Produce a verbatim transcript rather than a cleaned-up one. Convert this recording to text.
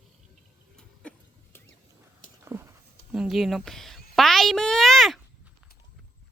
ยังยืนลงไปเมื่อ